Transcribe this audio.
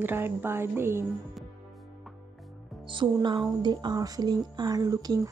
right by them. So now they are feeling and looking.